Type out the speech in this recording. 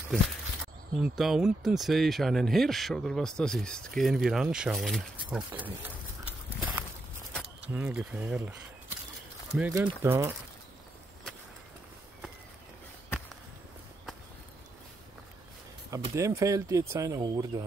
Und da unten sehe ich einen Hirsch oder was das ist. Gehen wir anschauen. Okay. Gefährlich. Wir gehen da. Aber dem fehlt jetzt ein Ohr da.